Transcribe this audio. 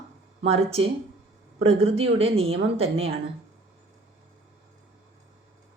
മറിച്ച് പ്രകൃതിയുടെ നിയമം തന്നെയാണ്.